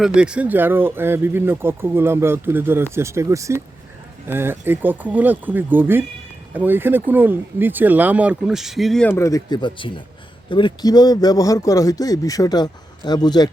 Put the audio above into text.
দেখছেন যে আরও বিভিন্ন কক্ষগুলো আমরা তুলে ধরার চেষ্টা করছি। এই কক্ষগুলো খুবই গভীর এবং এখানে কোনো নিচে লামার কোনো সিঁড়ি আমরা দেখতে পাচ্ছি না। তবে কীভাবে ব্যবহার করা হইতো এই বিষয়টা বোঝা।